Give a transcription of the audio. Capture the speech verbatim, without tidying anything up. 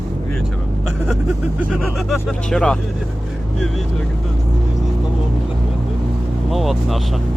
Вечером. Вчера. Не, вечером, когда сидишь за столом. Ну вот наша.